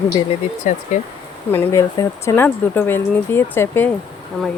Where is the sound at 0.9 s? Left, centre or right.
Left.